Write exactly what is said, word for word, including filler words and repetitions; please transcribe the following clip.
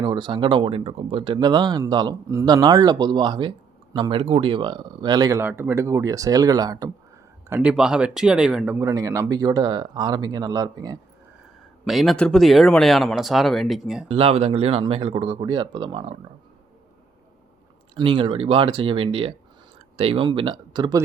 ஒரு சங்கடம் ஓடிட்டு இருக்கும். பட் என்ன தான் இருந்தாலும் இந்த நாளில் பொதுவாகவே நம்ம எடுக்கக்கூடிய வேலைகளாகட்டும், எடுக்கக்கூடிய செயல்களாகட்டும் கண்டிப்பாக வெற்றி அடைய வேண்டும்ங்கிற நீங்கள் நம்பிக்கையோடு ஆரம்பிங்க, நல்லா இருப்பீங்க. மெயினாக திருப்பதி ஏழுமலையான மனசார வேண்டிக்கிங்க. எல்லா விதங்களையும் நன்மைகள் கொடுக்கக்கூடிய அற்புதமான ஒரு நாள். நீங்கள் வழிபாடு செய்ய வேண்டிய தெய்வம் வினா திருப்பதி.